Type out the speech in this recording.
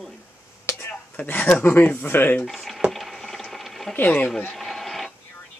Put that on my face. I can't even.